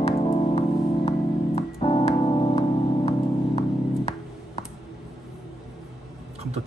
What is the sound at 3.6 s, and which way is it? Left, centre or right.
Music, left.